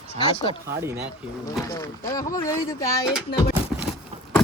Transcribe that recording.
આ તો ફાડી નાખી. તમે ખબર હોય કે આ એકના.